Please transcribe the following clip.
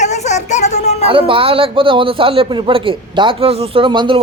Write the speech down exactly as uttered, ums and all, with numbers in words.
కదా సార్, తనతోనే ఉన్నాను. అరే బాగాలేకపోతే వంద సార్లు చెప్పింది ఇప్పటికి. డాక్టర్ చూస్తాడు, మందులు.